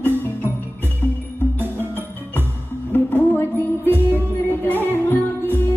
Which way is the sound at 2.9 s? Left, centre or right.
Left.